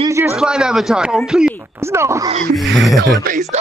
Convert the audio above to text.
Use your slime avatar. Oh, please. No. No, please, no.